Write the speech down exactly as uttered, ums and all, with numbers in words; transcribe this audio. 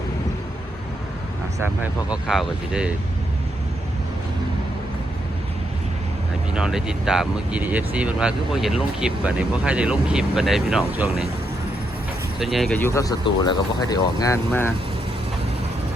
อ่าสามให้พ่อข่าวๆก็สิได้ ให้พี่น้องได้ติดตามเมื่อกี้นี้ FC มันว่าคือบ่เห็นลงคลิปบัดนี้บ่ค่อยได้ลงคลิปบัดใดพี่น้องช่วงนี้ ส่วนใหญ่ก็อยู่กับสตูแล้วก็บ่ค่อยได้ออกงานมา